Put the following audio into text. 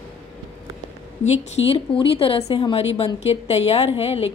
ये खीर पूरी तरह से हमारी बनके तैयार है।